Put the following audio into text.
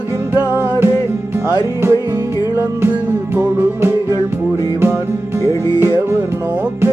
கின்றாரே. அறிவை இழந்து கொடுமைகள் புரிவார், எளியவர் நோக்க.